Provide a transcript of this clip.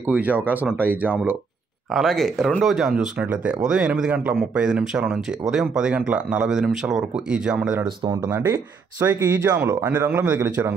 ఎక్కువ విజయ అవకాశాలు ఉంటాయి ఈ జాములో. అలాగే రెండవ జామ్ చూసుకున్నట్లయితే ఉదయం 8:35 నుంచి ఉదయం 10:45 వరకు ఈ జామ్ అనేది నడుస్తూ ఉంటుందండి. సో ఇక ఈ జాములో అన్ని రంగుల మీద గెలిచే రంగు.